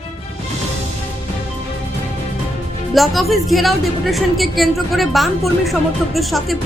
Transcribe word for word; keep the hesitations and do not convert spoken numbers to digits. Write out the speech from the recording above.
Block office ঘেরাও ডেপুটেশনকে কেন্দ্র করে বাম কর্মী সমর্থকদের সাথে।